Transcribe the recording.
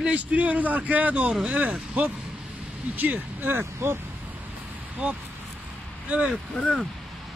Birleştiriyoruz arkaya doğru. Evet. Hop. 2. Evet. Hop. Hop. Evet. Karın.